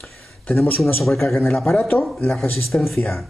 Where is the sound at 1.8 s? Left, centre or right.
Left.